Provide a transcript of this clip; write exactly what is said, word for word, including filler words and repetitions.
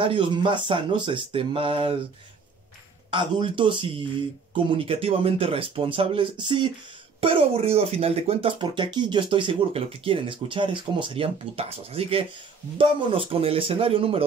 Más sanos, este, más adultos y comunicativamente responsables, sí, pero aburrido a final de cuentas, porque aquí yo estoy seguro que lo que quieren escuchar es cómo serían putazos. Así que vámonos con el escenario número